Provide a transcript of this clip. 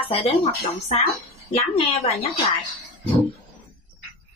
Sẽ đến hoạt động 6, lắng nghe và nhắc lại.